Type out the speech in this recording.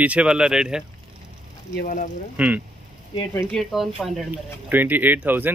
पीछे वाला रेड है, ये वाला बोल रहे हैं। ये 28,500 में रहेगा। 28,500।